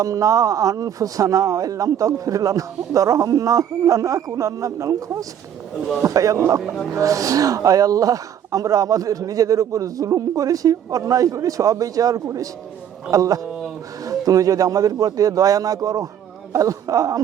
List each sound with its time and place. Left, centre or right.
0.0 s speech: right